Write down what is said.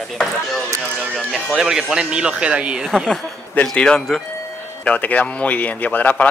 Bro, bro, bro, bro. Me jode porque pone Nilo Head aquí, tío. Del tirón, tú. Pero te queda muy bien, tío. Para atrás, para.